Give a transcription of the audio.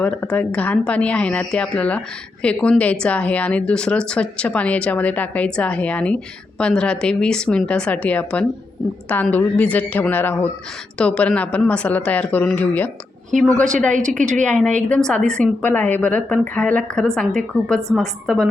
आता घाण पाणी आहे ना, ते आपल्याला फेकून द्यायचं आहे आणि दुसरं स्वच्छ पाणी याच्यामध्ये टाकायचं आहे आणि 15 ते 20 मिनटासाठी आपण तांदूळ भिजत ठेवणार आहोत. तोपर्यंत आपण मसाला तयार करून घेऊयात. ही मुगाची डाळीची खिचडी आहे ना, एकदम साधी सिंपल आहे बरं, पण खायला खरं सांगते खूपच मस्त बनवून.